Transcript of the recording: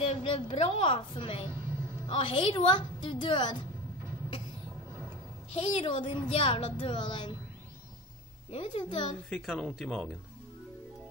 Det blev bra för mig. Ja, hej då, du är död. Hej då, din jävla döden. Nu är du död. Nu fick han ont i magen.